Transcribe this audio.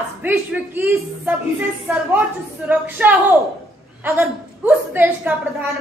विश्व की सबसे सर्वोच्च सुरक्षा हो, अगर उस देश का प्रधान।